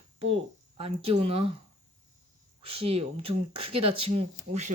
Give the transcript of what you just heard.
뭐 안 깨우나? 혹시 엄청 크게 다친 혹시.